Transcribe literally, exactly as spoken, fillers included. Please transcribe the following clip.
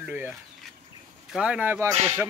या काय नाही बा, कसं.